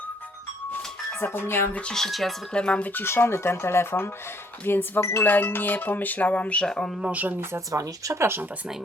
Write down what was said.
Zapomniałam wyciszyć, ja zwykle mam wyciszony ten telefon, więc w ogóle nie pomyślałam, że on może mi zadzwonić. Przepraszam Was najmocniej.